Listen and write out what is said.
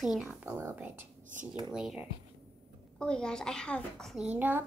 Clean up a little bit. See you later. Okay guys, I have cleaned up.